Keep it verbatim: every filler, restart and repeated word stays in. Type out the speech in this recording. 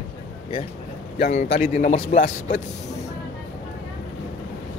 Ya, yang tadi di nomor sebelas, coach.